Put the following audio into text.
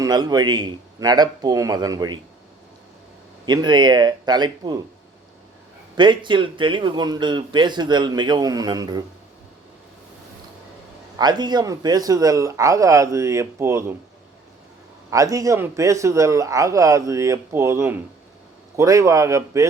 நல்வழி நடப்போம் அதன் வழி. இன்றைய தலைப்பு: பேச்சில் தெளிவு கொண்டு பேசுதல் மிகவும் நன்று. அதிகம் பேசுதல் ஆகாது எப்போதும். அதிகம் பேசுதல் ஆகாது எப்போதும். குறைவாக.